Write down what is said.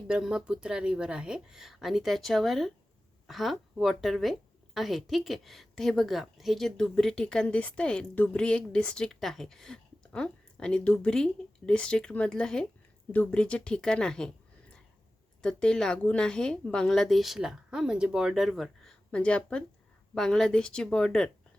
Brahmaputra river आहे आणि त्याच्यावर हा वॉटरवे आहे. ठीक आहे. तर हे बघा, हे जे धुब्री ठिकाण दिसतंय, धुब्री एक डिस्ट्रिक्ट आहे आणि धुब्री डिस्ट्रिक्टमधलं हे धुब्री जे ठिकाण आहे, तर ते लागून आहे बांगलादेशला. हां, म्हणजे बॉर्डरवर, म्हणजे आपण बांगलादेशची बॉर्डर.